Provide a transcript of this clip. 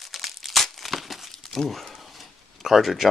Ooh, cards are jumping.